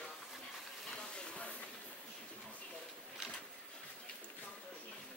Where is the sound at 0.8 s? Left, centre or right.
Centre.